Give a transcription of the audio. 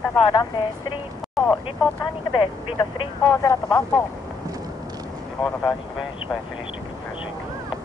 Tower, runway 34, report turning base, wind 340 at 14. Report turning base by 3626.